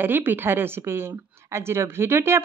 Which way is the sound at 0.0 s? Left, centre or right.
Right.